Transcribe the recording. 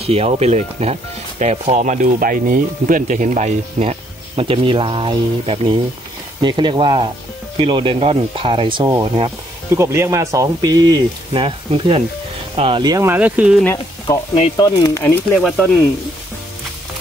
ขียวไปเลยนะฮะแต่พอมาดูใบนี้เพื่อนๆจะเห็นใบเนี้ยมันจะมีลายแบบนี้ นี่เขาเรียกว่าฟิโลเดนดรอนพาไรโซนะครับพี่กบเลี้ยงมา2 ปีนะเพื่อนๆเลี้ยงมาก็คือเนี่ยเกาะในต้นอันนี้เขาเรียกว่าต้น